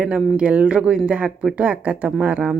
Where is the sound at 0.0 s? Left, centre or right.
Centre.